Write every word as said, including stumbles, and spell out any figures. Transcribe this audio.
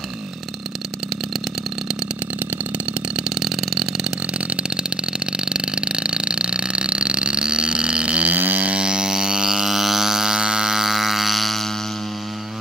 (no speech)